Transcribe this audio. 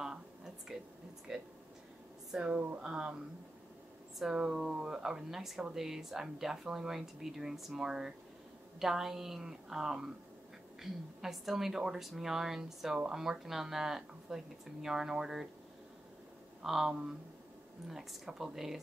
That's good. It's good. So over the next couple days, I'm definitely going to be doing some more dyeing. I still need to order some yarn, so I'm working on that. Hopefully I can get some yarn ordered in the next couple days.